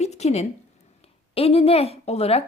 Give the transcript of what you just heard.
Bitkinin enine olarak